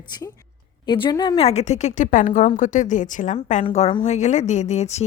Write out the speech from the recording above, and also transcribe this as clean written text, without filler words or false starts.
এর জন্য আমি আগে থেকে একটি প্যান গরম করতে দিয়েছিলাম। প্যান গরম হয়ে গেলে দিয়ে দিয়েছি।